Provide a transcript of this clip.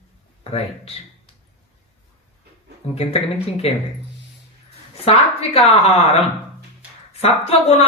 Right. ఇంకింతకు మించి ఇంకేం లేదు. సాత్వికాహారం సత్వగుణ.